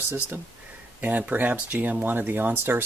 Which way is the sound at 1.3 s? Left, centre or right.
Right.